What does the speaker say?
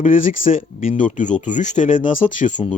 Bilezik ise 1433 TL'den satışa sunuluyor.